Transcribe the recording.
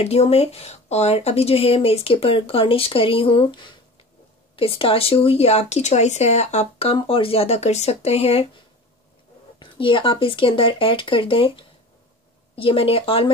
सर्दियों में। और अभी जो है मैं इसके ऊपर गार्निश कर रही हूँ पिस्ताशियो। ये आपकी चॉइस है, आप कम और ज़्यादा कर सकते हैं। ये आप इसके अंदर ऐड कर दें। ये मैंने आलमंड।